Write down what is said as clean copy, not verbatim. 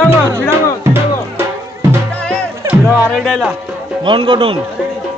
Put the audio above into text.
ଛିଡ଼ା ହୁଅ, ଛିଡ଼ା ହୁଅ। ଛିଡ଼ା। ଆରେଡି ଆଇଲା। ମୋହନ।